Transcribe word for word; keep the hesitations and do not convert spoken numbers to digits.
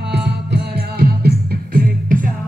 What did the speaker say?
പരാ. രക്ഷാ.